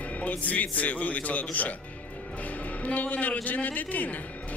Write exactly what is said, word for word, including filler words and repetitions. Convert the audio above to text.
От звідси вилетіла душа. Новонароджена дитина.